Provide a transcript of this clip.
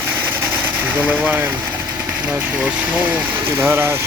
Заливаємо нашу основу під гараж.